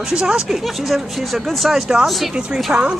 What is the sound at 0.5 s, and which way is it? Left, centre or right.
Speech, centre.